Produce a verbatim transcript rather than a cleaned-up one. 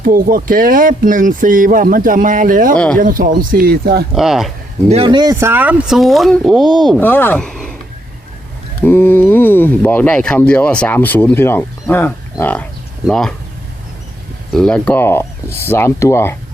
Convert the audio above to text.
ปู่ก็เก็บหนึ่งสี่ว่ามันจะมาแล้ว เออ ยังสองสี่ซะ อ่า เดี๋ยวนี้สามศูนย์ โอ้ เออ อืมบอกได้คำเดียวว่าสามศูนย์พี่น้อง อ่า อ่าเนาะแล้วก็สามตัว